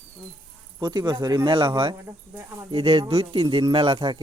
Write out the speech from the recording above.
প্রতি বছরই মেলা হয়, ঈদের 2-3 দিন মেলা থাকে।